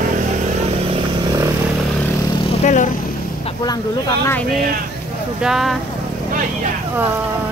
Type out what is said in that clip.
Oke lur, tak pulang dulu karena ini sudah.